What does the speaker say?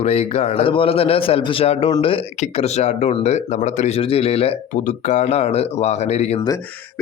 ബ്രേക്കാണ്. അതുപോലെ തന്നെ സെൽഫ് സ്റ്റാർട്ടും ഉണ്ട്, കിക്കർ സ്റ്റാർട്ടും ഉണ്ട്. നമ്മുടെ തൃശ്ശൂർ ജില്ലയിലെ പുതുക്കാടാണ് വാഹനം ഇരിക്കുന്നത്.